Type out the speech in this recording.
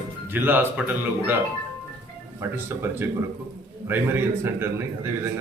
జిల్లా హాస్పిటల్లో కూడా పటిష్టపరిచే కొరకు ప్రైమరీ హెల్త్ సెంటర్ని, అదేవిధంగా.